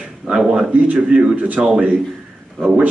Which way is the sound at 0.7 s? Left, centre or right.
Right.